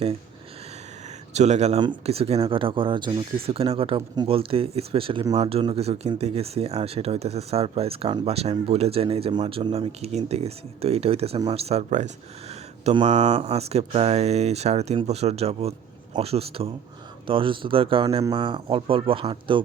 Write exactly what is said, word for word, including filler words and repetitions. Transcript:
চলে গেলাম কিছু কেনাকাটা করার জন্য। কিছু কেনাকাটা বলতে স্পেশালি মার জন্য কিছু কিনতে গেছি, আর সেটা হইতেছে সারপ্রাইজ, কারণ বাসায় আমি বলে যাই নাই যে মার জন্য আমি কি কিনতে গেছি। তো এটা হইতেছে মার সারপ্রাইজ। তো মা আজকে প্রায় সাড়ে তিন বছর যাবৎ অসুস্থ। তো অসুস্থতার কারণে মা অল্প অল্প হাঁটতেও।